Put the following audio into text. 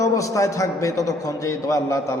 অবস্থায় থাকবে ততক্ষণ যে দোয়া আল্লাহ তাআলা।